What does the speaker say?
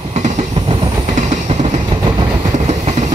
(no speech)